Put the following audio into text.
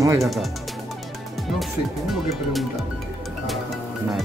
No es acá. No sé, tenemos que preguntarle.